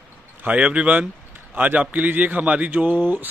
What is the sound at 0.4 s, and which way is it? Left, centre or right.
A man's voice, right.